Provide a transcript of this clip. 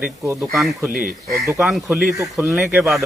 को दुकान खुली और दुकान खुली तो खुलने के बाद।